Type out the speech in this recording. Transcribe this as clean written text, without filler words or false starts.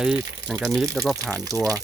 หนังกระนิดแล้วก็ผ่านตัว